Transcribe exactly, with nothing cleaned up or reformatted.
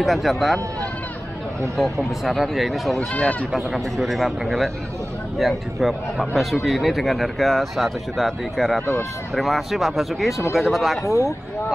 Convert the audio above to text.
Jantan untuk pembesaran ya, ini solusinya di Pasar Kambing Durenan Trenggalek yang dibawa Pak Basuki ini dengan harga satu juta tiga ratus ribu. Terima kasih Pak Basuki, semoga cepat laku.